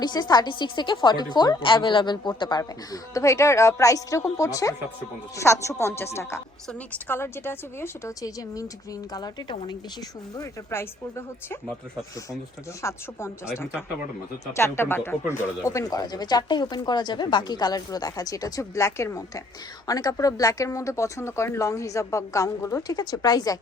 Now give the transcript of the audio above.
Size 36 থেকে 44 available পড়তে পারবে। তো ভাই, এটার প্রাইস কিরকম পড়ছে? 750। 750 টাকা। So next colour যেটা আছে ভিউয়ার, সেটা হচ্ছে এই যে মিন্ট গ্রিন কালারটা, এটা অনেক বেশি সুন্দর। এটার প্রাইস পড়বে হচ্ছে মাত্র 750 টাকা। আর এখানে 750 টাকা। চারটা বাটন আছে, চারটা চারটা বাটন। ওপেন করা যাবে। ওপেন করা যাবে, চারটাই ওপেন করা যাবে। বাকি কালারগুলো দেখাচ্ছি। এটা হচ্ছে ব্ল্যাকের মধ্যে। অনেক আপুরা ব্ল্যাকের মধ্যে পছন্দ করেন লং হিজাব বা গাউনগুলো, ঠিক আছে? প্রাইস।